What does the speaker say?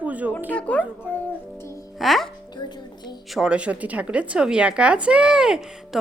পুজো। ঠাকুর? হ্যাঁ, সরস্বতী ঠাকুরের ছবি আঁকা আছে।